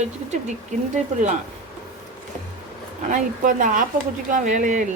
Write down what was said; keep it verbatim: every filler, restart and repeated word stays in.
வச்சுக்கிட்டு இப்படி கிண்டிப்பிடலாம். ஆனால் இப்போ அந்த ஆப்பக்குச்சிக்கெலாம் வேலையே இல்லை.